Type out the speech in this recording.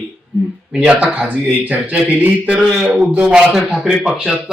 म्हणजे आता खाजगी चर्चा केली तर उद्धव बाळासाहेब ठाकरे पक्षाचा.